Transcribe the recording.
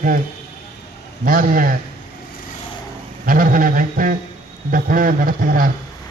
மாறிய நபர்களை வைத்து இந்த குழுவை நடத்துகிறார்.